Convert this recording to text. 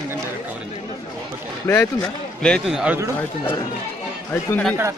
Play అవుతుందా? Play అవుతుంది. అడు చూడు. అవుతుంది.